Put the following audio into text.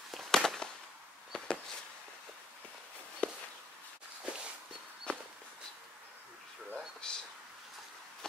Just relax.